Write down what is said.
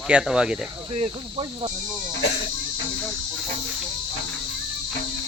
ವಿಖ್ಯಾತವಾಗಿದೆ.